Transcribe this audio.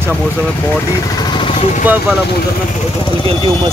अच्छा मौसम है, बहुत ही सुपर वाला मौसम है, हल्की हल्की उमस।